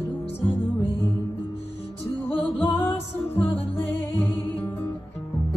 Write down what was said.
In the rain to a blossom-covered lane.